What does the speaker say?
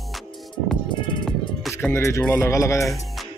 इसके अंदर ये जोड़ा लगा लगाया है।